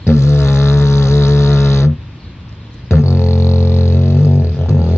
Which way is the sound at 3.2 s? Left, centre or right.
Left.